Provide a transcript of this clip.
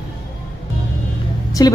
चलिए।